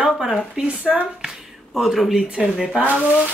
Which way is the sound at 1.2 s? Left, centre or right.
Centre.